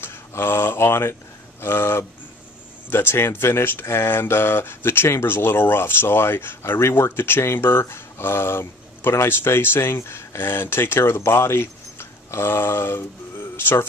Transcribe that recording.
on it that's hand finished, and the chamber's a little rough. So I reworked the chamber, put a nice facing, and take care of the body surface.